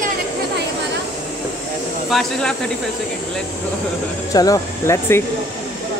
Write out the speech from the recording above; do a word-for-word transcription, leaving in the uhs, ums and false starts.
Fastest lap thirty five second, let's go. चलो let's see.